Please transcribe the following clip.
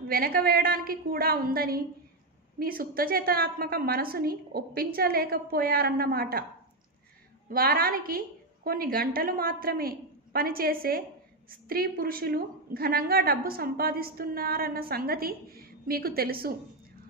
వెనక వేయడానికి కూడా ఉందని మీ సుప్తచేతనాత్మక మనసుని ఒప్పించలేకపోయారన్నమాట. వారానికి కొన్ని గంటలు మాత్రమే పనిచేసే స్త్రీ పురుషులు ఘనంగా డబ్బు సంపాదిస్తున్నారన్న సంగతి మీకు తెలుసు.